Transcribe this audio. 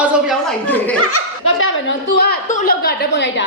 ဆိုပြောင်းလိုက်တယ်။ ပြပြမယ်နော်။ သူကသူ့အလုပ်ကဓာတ်ပုံရိုက်တာ။